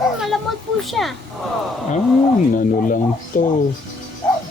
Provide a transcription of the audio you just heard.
Malambot po siya. Ah, ano lang to.